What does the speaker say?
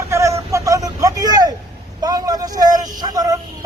সরকারের পতন ঘটিয়ে বাংলাদেশের সাধারণ।